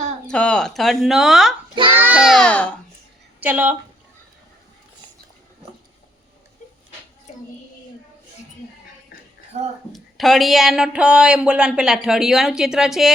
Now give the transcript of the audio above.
થ. થડનો થ. ચલો. ઠળિયાનો ઠ એમ બોલવાનું. પેલા ઠળિયાનું ચિત્ર છે.